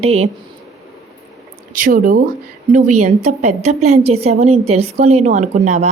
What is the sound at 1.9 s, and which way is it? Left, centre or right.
Speech, right.